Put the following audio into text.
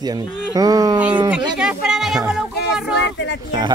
Tía. ¿Qué esperar allá solo como arroz? La tía.